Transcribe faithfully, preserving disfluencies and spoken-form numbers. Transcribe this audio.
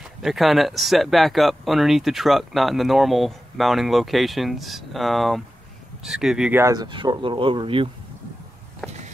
They're kind of set back up underneath the truck, not in the normal mounting locations. Um, just give you guys a short little overview.